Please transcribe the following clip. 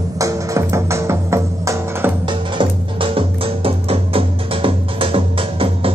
(no speech)